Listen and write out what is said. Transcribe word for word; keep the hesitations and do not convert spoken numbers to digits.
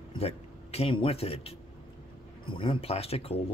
That came with it. One of them plastic.